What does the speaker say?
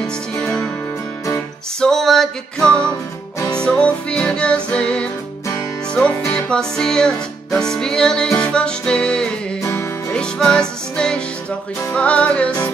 Jetzt hier. So weit gekommen und so viel gesehen, so viel passiert, das wir nicht verstehen. Ich weiß es nicht, doch ich frage es.